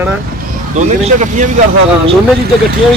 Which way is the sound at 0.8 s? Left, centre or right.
Centre.